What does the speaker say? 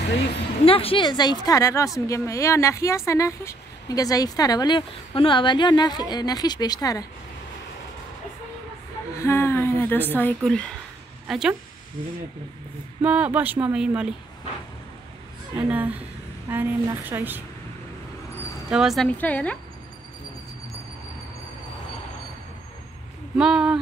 نقشی ضعیفتره، راست میگم. یا نخی هست، نخیش میگه ضعیفتره، ولی اونو اولیا نخیش بیشتره. ها، اینه دوستای گل. اجم ما باش، ما این مالی. اینه نقشایش 12 متره یا نه؟ ما.